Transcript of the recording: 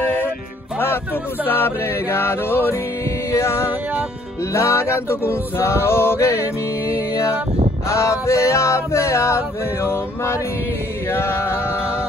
Fatto questa pregatoria, la canto con sa oghe mia, Ave, Ave, Ave, oh Maria.